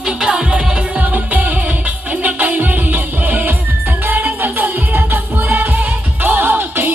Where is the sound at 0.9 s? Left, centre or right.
Right.